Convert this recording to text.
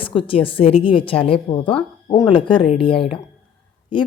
குச்சியை செருகி வச்சாலே போதும், உங்களுக்கு ரெடி ஆகிடும்.